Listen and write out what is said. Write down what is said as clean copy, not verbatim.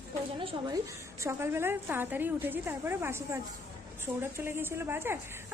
তো ওই জন্য সবাই সকালবেলা তাড়াতাড়ি উঠেছি। তারপরে বাসি কাজ, সৌরভ চলে গিয়েছিলো বাজার।